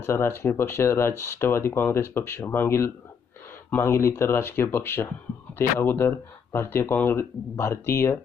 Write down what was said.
राजकीय पक्ष राष्ट्रवादी काँग्रेस पक्ष. मागील इतर राजकीय पक्ष. ते अगोदर भारतीय.